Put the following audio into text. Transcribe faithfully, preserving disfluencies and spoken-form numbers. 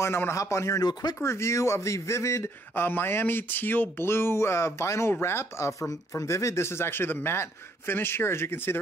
I'm gonna hop on here and do a quick review of the VViViD uh, Miami Teal Blue uh, vinyl wrap uh, from, from VViViD. This is actually the matte finish here. As you can see, there